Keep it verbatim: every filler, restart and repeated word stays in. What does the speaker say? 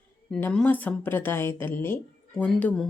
ನಮ್ಮ ಸಂಪ್ರದಾಯದಲ್ಲಿ ಒಂದು.